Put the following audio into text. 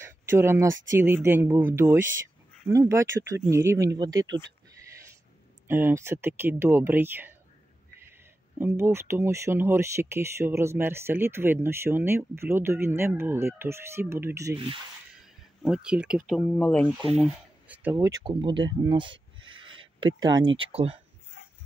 Вчора у нас цілий день був дощ. Ну, бачу, тут ні, рівень води тут все-таки добрий був, тому що он горщики, що розмерзся лід, видно, що вони в льодові не були, тож всі будуть живі. От тільки в тому маленькому ставочку буде у нас питаннячко.